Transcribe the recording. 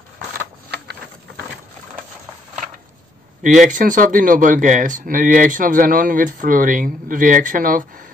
Reactions of the noble gas, the reaction of xenon with fluorine, the reaction of